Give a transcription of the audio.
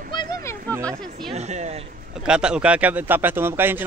Coisa mesmo, pra baixo assim, ó. O cara tá perturbando porque a gente.